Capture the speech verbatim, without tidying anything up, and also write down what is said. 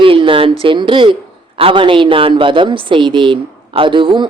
நான் சென்று அவனை நான் வதம் செய்தேன். அதுவும்.